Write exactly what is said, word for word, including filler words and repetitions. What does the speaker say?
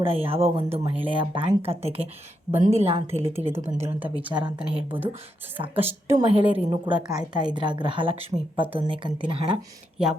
ಕೂಡ ಯಾವ ಒಂದು ಮಹಿಳೆಯ ಬ್ಯಾಂಕ್ ಖಾತೆಗೆ ಬಂದಿಲ್ಲ ಅಂತ ಹೇಳಿ ತಿಳಿದು ಬಂದಿರುವಂಥ ವಿಚಾರ ಅಂತಲೇ ಹೇಳ್ಬೋದು. ಸೊ ಸಾಕಷ್ಟು ಮಹಿಳೆಯರು ಇನ್ನೂ ಕೂಡ ಕಾಯ್ತಾ ಇದ್ರ ಗೃಹಲಕ್ಷ್ಮಿ ಇಪ್ಪತ್ತೊಂದನೇ ಕಂತಿನ ಹಣ ಯಾವ.